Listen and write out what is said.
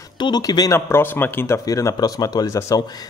Tudo que vem na próxima quinta-feira, na próxima atualização.